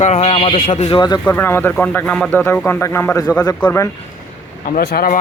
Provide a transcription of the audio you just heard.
হয় আমাদের সাথে যোগাযোগ করবেন, আমাদের কন্ট্যাক্ট নাম্বার দেওয়া থাকবে, কন্ট্যাক্ট নাম্বারে যোগাযোগ করবেন। আমরা সারা।